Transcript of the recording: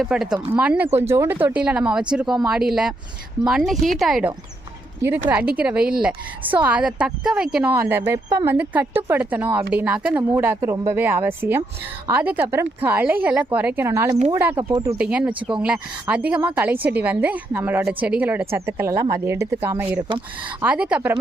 கட்டுப்படுத்தும். மண் கொஞ்சோண்டு தொட்டியில் நம்ம வச்சுருக்கோம் மாடியில், மண் ஹீட் ஆகிடும் இருக்கிற அடிக்கிற வெயிலில். ஸோ அதை தக்க வைக்கணும், அந்த வெப்பம் வந்து கட்டுப்படுத்தணும் அப்படின்னாக்க இந்த மூடாக்கு ரொம்பவே அவசியம். அதுக்கப்புறம் களைகளை குறைக்கணும்னால மூடாக்க போட்டு விட்டீங்கன்னு வச்சுக்கோங்களேன், அதிகமாக களை செடி வந்து நம்மளோட செடிகளோட சத்துக்கள் எல்லாம் அது எடுத்துக்காமல் இருக்கும். அதுக்கப்புறமா.